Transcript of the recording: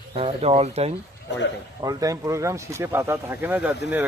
হ্যাঁ, এটা all time. All time. All time program. শীতে পাতা থাকে না, যার জন্য।